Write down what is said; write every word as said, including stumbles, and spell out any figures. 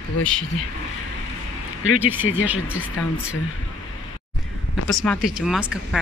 Площади. Люди все держат дистанцию. Ну, посмотрите, в масках.